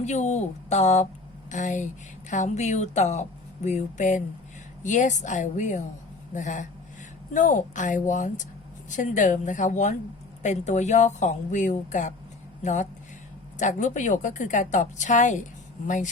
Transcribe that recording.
You ตอบ I ถาม will ตอบ will เป็น Yes, I will นะคะ No, I won't เช่นเดิมนะคะ won't เป็นตัวย่อของ will กับ not จากรูปประโยคก็คือการตอบใช่ ไม่